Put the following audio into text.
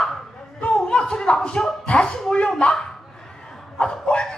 또 음악 소리 나보시오. 다시 몰려온다. 아주 꼴.